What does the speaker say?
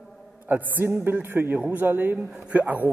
Als Sinnbild für Jerusalem, für Arroganz.